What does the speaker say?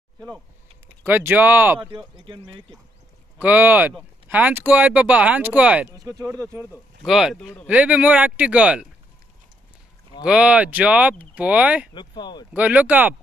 Chalo. Good job. You can make it. Good. Hands quiet, Baba. Hands quiet. उसको छोड़ दो, छोड़ दो. Good. Little bit more active, girl. Good job, boy. Look forward. Good. Look up.